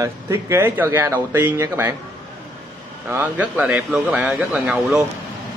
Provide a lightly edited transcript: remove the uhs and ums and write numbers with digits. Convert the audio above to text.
Thiết kế cho ga đầu tiên nha các bạn. Đó, rất là đẹp luôn các bạn, rất là ngầu luôn.